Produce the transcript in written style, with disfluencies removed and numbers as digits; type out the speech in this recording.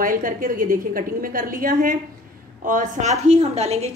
Boil करके तो ये देखें कटिंग में कर लिया है। और साथ ही हम डालेंगे।